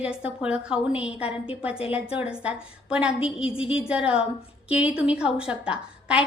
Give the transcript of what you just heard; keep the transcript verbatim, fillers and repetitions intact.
जास्त फळं खाऊ नये, कारण ते पचायला जड असतात. पण अगदी इझिली जर केळी तुम्ही खाऊ शकता. काय.